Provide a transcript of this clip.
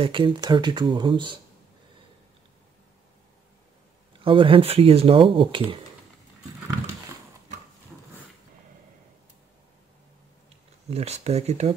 Second, 32 ohms. Our handfree is now okay. Let's pack it up.